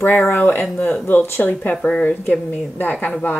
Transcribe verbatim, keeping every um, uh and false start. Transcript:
Sombrero and the little chili pepper giving me that kind of vibe.